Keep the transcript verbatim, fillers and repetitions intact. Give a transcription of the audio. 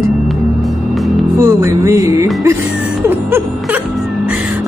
Fooling me.